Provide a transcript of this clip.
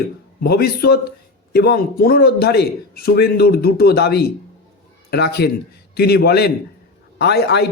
ভবিষ্যৎ এবং পুনরুদ্ধারে শুভেন্দুর দুটো দাবি রাখেন। তিনি বলেন,